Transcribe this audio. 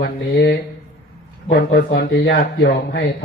วันนี้ บุญกุศลที่ญาติโยมให้